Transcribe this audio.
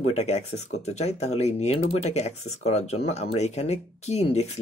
99টাকে access করতে চাই, তাহলে এই 99টাকে অ্যাক্সেস করার জন্য আমরা এখানে কি ইন্ডেক্স।